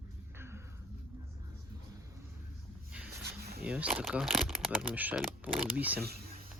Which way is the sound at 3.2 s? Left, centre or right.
Right.